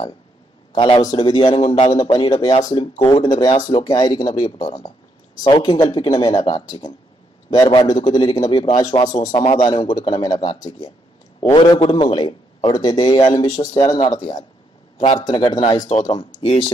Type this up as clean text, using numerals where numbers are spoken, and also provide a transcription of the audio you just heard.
കാലാവസ്ഥയുടെ വ്യതിയാനം കൊണ്ടാകുന്ന പനിയുടെ പ്രയാസത്തിലും കോവിഡിന്റെ പ്രയാസത്തിലും ഒക്കെ ആയിരിക്കുന്ന പ്രിയപ്പെട്ടവരുണ്ട്. സൗഖ്യം കൽപ്പിക്കണമെന്ന് പ്രാർത്ഥിക്കുന്നു. വേർപാട് ദുഃഖത്തിലിരിക്കുന്ന പ്രിയപ്പെട്ട ആശ്വാസവും സമാധാനവും കൊടുക്കണമെന്ന് പ്രാർത്ഥിക്കുക. ഓരോ കുടുംബങ്ങളെയും അവിടുത്തെ ദയയാലും വിശ്വസ്തയാലും നടത്തിയാൽ പ്രാർത്ഥന കേട്ടതിനായി സ്തോത്രം. യേശു.